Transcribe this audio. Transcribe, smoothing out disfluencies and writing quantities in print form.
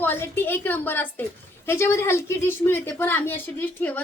Quality एक number असते. ह्याच्यामध्ये हलकी डिश मिळते, पण आम्ही अशी डिश ठेवत.